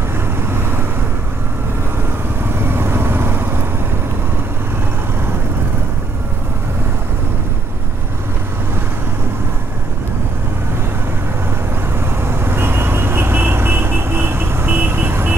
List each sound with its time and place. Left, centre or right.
2.6 s vehicle: right
12.2 s vehicle: right